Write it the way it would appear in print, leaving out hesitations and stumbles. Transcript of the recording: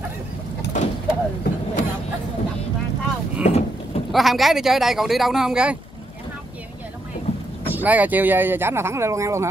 Có hai gái đi chơi ở đây còn đi đâu nữa không gái? Dạ không, chiều về Long An. Đây rồi chiều về chảnh là thẳng lên Long An luôn hả?